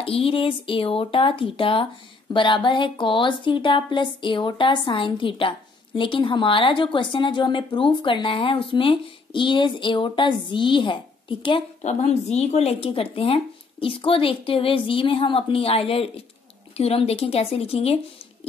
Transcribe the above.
E raise aorta theta बराबर है cos theta plus iota sine theta. लेकिन हमारा जो क्वेश्चन है जो हमें प्रूव करना है उसमें ई raise aorta जी है, ठीक है। तो अब हम जी को लेके करते हैं। इसको देखते हुए जी में हम अपनी आइलर थ्योरम देखें कैसे लिखेंगे।